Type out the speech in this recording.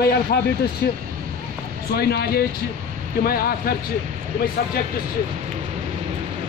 الفابیٹس چھِ، سۄے نالیج چھِ، تِمے آتھر چھِ، تِمے سبجیکٹس چھِ۔